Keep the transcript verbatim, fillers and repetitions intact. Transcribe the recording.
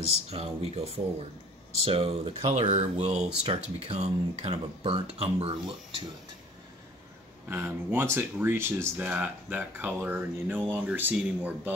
uh, we go forward. So the color will start to become kind of a burnt umber look to it. And once it reaches that, that color and you no longer see any more bubbles,